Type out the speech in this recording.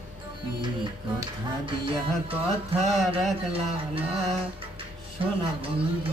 কথা দিয়া কথা রাখলা না সোনা বন্ধু।